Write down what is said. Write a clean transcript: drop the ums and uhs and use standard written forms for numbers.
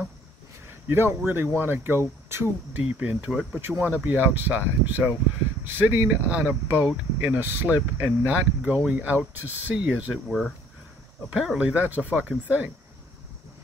You don't really want to go too deep into it, but you want to be outside. So sitting on a boat in a slip and not going out to sea, as it were, apparently that's a fucking thing.